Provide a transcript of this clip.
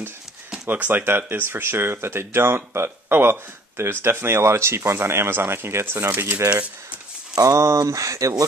Looks like that is for sure that they don't, but oh well. There's definitely a lot of cheap ones on Amazon I can get, so no biggie there. It looks